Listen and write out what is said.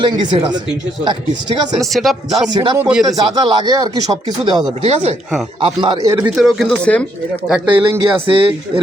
এলেঙ্গি set আছে এক piece, ঠিক আছে? মানে setup যা সেট আপ করতে যা যা লাগে আর কি সব কিছু দেওয়া যাবে, ঠিক আছে? হ্যাঁ। আপনার এর ভিতরেও কিন্তু সেম একটা এলেঙ্গি আছে। এর।